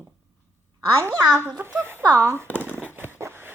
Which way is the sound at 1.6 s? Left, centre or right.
Right.